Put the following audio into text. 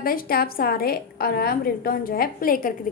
By step सारे alarm ringtone जो है प्ले करके।